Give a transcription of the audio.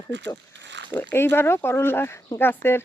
হইতো। তো এইবারও করলা গাছের।